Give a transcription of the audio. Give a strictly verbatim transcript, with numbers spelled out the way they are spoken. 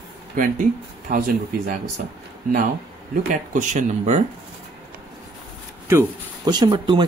Twenty thousand rupees आएको छ। Now look at question number two. Question number टूमा।